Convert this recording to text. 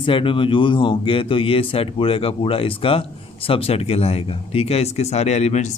Set में मौजूद होंगे तो ये सेट पूरे का पूरा इसका सबसेट कहलाएगा। ठीक है, इसके सारे एलिमेंट्स।